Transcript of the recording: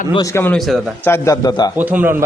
বয়স কেমন হয়েছে দাদা? 4 দাঁত দাদা। প্রথম রাউন্ড।